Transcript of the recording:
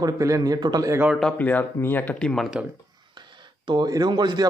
করে প্লেয়ার নিয়ে total 11টা player নিয়ে একটা টিম বানাতে হবে। তো এরকম করে যদি।